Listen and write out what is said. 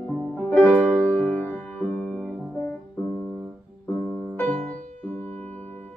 (no speech)